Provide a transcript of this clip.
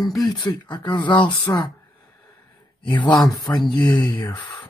Убийцей оказался Иван Фадеев.